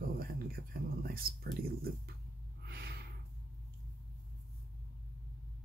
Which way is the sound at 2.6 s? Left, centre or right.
Right.